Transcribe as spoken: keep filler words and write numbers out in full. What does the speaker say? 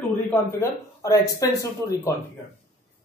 To reconfigure or expensive to reconfigure.